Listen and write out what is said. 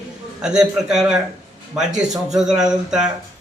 ಅದೇ ಪ್ರಕಾರ ಮಾಜಿ ಸಂಸದರಾದಂಥ.